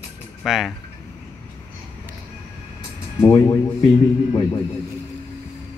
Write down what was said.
បាទ 1 2 3។